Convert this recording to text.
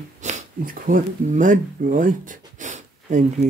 It's quite mad, right? And